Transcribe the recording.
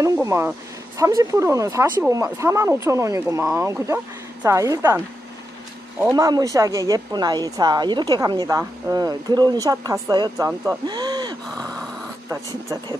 되는구만. 30%는 45만, 45,000원이구만. 그죠? 자, 일단 어마무시하게 예쁜 아이. 자, 이렇게 갑니다. 드론샷 갔어요. 짠, 짠. 나 진짜.